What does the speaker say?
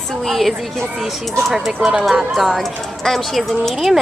Sweet. As you can see, she's the perfect little lap dog. She has a medium